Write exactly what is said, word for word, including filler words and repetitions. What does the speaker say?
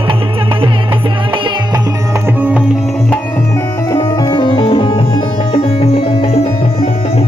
चमक दिसावी.